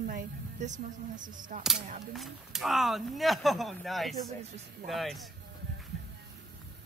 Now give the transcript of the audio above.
This muscle has to stop my abdomen. Oh no! Nice. It feels like it's just locked. Nice.